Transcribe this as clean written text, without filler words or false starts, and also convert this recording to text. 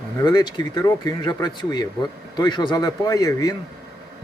Невеличкий вітерок, і він вже працює, бо той, що залипає, він.